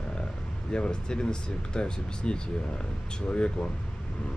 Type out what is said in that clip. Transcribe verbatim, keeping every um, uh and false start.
Я в растерянности пытаюсь объяснить человеку.